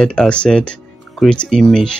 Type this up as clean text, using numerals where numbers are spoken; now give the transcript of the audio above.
Asset, create image.